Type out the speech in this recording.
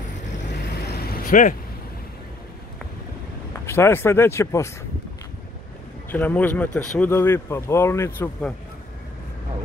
Sve? Šta je sledeće posle? Će nam uzmete sudovi, pa bolnicu, pa...